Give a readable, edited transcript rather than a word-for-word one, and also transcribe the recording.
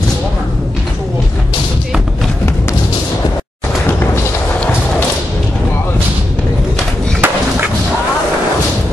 Formand 2 år. Okay.